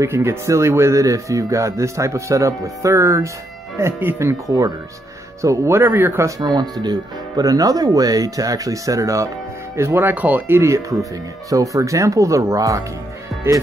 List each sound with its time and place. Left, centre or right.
0.0 s speech: right
5.4 s speech: right
6.4 s speech: right
10.6 s speech: right